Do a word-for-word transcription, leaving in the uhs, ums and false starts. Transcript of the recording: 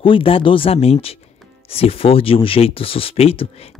cuidadosamente. Se for de um jeito suspeito,